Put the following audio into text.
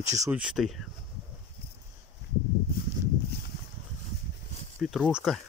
Чешуйчатый. Петрушка.